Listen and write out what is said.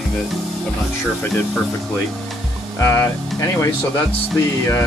That I'm not sure if I did perfectly. Anyway, so that's the